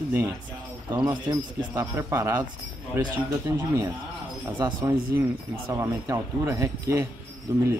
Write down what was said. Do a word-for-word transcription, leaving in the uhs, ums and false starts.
Acidentes. Então nós temos que estar preparados para esse tipo de atendimento. As ações em, em salvamento em altura requer do militar.